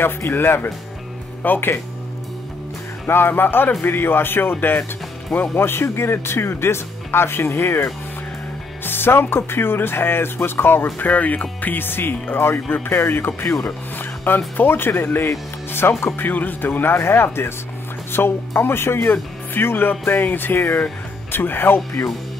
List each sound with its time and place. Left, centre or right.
0.3 s speech: left
1.4 s speech: left
3.1 s speech: left
5.6 s speech: left
11.0 s speech: left
13.7 s music: left
14.6 s speech: left
16.2 s speech: left
16.9 s speech: left